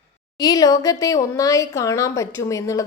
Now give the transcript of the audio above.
ഈ ലോകത്തെ ഒന്നായി കാണാൻ പറ്റും എന്നുള്ളത്.